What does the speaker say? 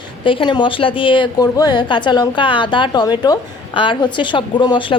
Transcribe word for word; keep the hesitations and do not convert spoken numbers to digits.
তো এখানে মশলা দিয়ে করব, কাঁচা লঙ্কা, আদা, টমেটো আর হচ্ছে সব গুঁড়ো মশলা।